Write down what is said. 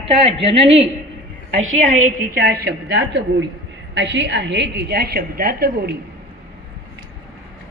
जननी, अशी आहे तिच्या शब्दात गोडी, अशी आहे तिच्या शब्दात गोडी.